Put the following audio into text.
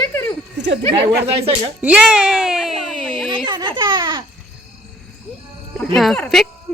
काय वर जायचंय का? ये हा, फेक.